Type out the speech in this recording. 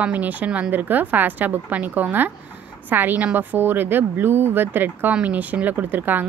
Combination வந்திருக்கு. ஃபாஸ்ட்டாக book பண்ணிக்கோங்க. சாரீ நம்பர் 4 இது blue with red காம்பினேஷனில் கொடுத்துருக்காங்க.